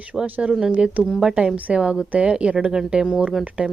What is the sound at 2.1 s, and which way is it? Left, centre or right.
Speech, right.